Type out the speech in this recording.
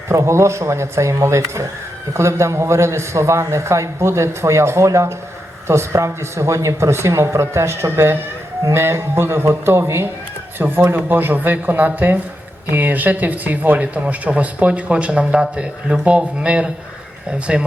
Проголошування цієї молитви. І коли будемо говорили слова «Нехай буде Твоя воля», то справді сьогодні просимо про те, щоб ми були готові цю волю Божу виконати і жити в цій волі, тому що Господь хоче нам дати любов, мир, взаємоотношення.